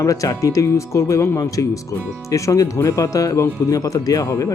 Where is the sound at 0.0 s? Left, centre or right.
Left.